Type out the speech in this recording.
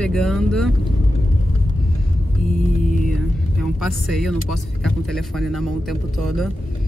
Chegando e é um passeio, eu não posso ficar com o telefone na mão o tempo todo.